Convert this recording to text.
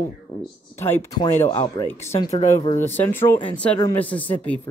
type tornado outbreak centered over the central and southern Mississippi for